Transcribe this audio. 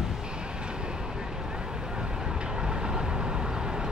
(no speech)